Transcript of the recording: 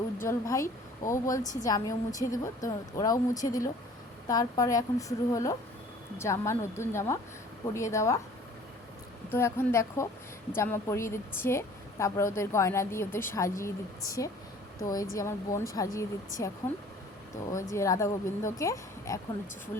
উজ্জ্বল ভাই ও বলছে যে আমিও মুছে দেবো, তো ওরাও মুছে দিল। তারপরে এখন শুরু হলো জামা, নতুন জামা পরিয়ে দেওয়া। তো এখন দেখো জামা পরিয়ে দিচ্ছে, তারপরে ওদের গয়না দিয়ে ওদের সাজিয়ে দিচ্ছে। তো এই যে আমার বোন সাজিয়ে দিচ্ছে এখন। তো ওই যে রাধা গোবিন্দকে এখন হচ্ছে ফুল।